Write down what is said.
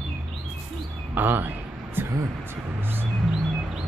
Eyeternities.